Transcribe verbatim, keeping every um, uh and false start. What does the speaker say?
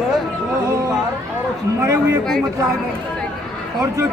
वो मरे हुए को मत लाए भाई, और जो।